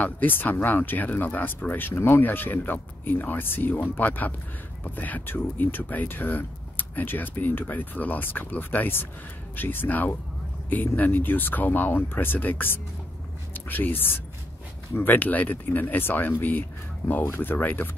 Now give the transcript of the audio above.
This time round, she had another aspiration pneumonia. She ended up in ICU on BiPAP, but they had to intubate her, and she has been intubated for the last couple of days. She's now in an induced coma on Precedex. She's ventilated in an SIMV mode with a rate of